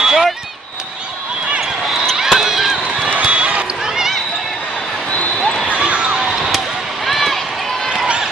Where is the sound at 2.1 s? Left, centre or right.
Centre.